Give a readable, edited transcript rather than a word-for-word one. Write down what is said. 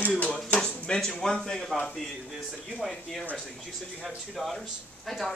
To just mention one thing about this that you might be interested in, because you said you have two daughters? A daughter.